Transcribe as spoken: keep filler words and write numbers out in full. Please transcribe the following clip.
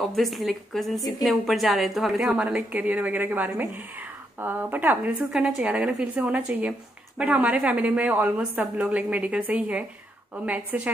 Obviously like cousins इतने ऊपर जा रहे हैं तो हमें हमारा लाइक करियर वगैरह के बारे में, बट हाँ, डिस्कस करना चाहिए, अलग अलग फील्ड से होना चाहिए। बट हमारे फैमिली में ऑलमोस्ट सब लोग लाइक मेडिकल से ही है और मैथ्स से शायद।